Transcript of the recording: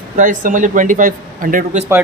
Price समझ लीजिए 2500 rupees पर।